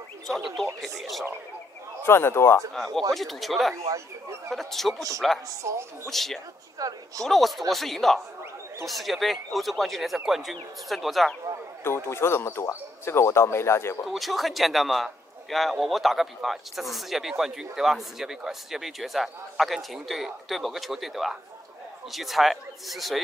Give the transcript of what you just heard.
赚的多，赔的也少。赚的多啊！啊，我过去赌球的，后来球不赌了，赌不起，赌了我是赢的，赌世界杯、欧洲冠军联赛冠军争夺战。赌球怎么赌啊？这个我倒没了解过。赌球很简单嘛，比方我打个比方，这是世界杯冠军，对吧？世界杯决赛，阿根廷对某个球队，对吧？你去猜是谁。